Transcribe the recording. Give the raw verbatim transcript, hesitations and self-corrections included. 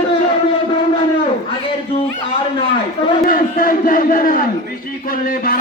আগের যুগ আর নাই। রাস্তায় জায়গা নাই। বেশি করলে।